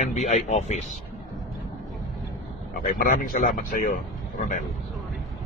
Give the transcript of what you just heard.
NBI office. Okay, maraming salamat sa iyo, Ronel.